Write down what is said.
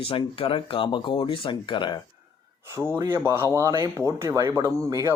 சங்கர காமகோடி சங்கர. சூரிய பகவானை போற்றி வழிபடும் மிக